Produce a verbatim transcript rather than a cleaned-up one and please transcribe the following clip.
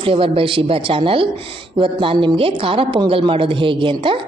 Flavour by Shiba channel. ಇವತ್ತು ನಾನು ನಿಮಗೆ ಖಾರ ಪೊಂಗಲ್ ಮಾಡೋದು ಹೇಗೆ ಅಂತ.